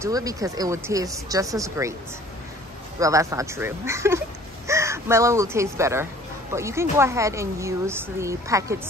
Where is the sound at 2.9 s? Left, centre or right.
Centre.